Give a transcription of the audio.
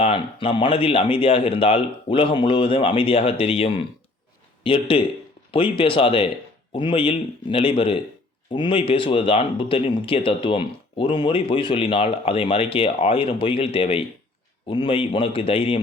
நம் மனதில் அமைதியாக இருந்தால் உலகம் முழுவதும் அமைதியாக தெரியும். 8. பொய் பேசாதே, உண்மையில் நிலைபெறு. உண்மை பேசுவதுதான் புத்தரின் முக்கிய தத்துவம். ஒரு முறை பொய் சொல்லினால் அதை மறைக்க 1000 பொய்கள் தேவை. உண்மை உனக்கு தைரியம்.